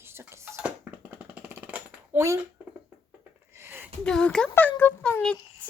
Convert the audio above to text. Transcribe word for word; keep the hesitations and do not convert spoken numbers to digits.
시작했어. 오잉? 누가 방구뽕 했지?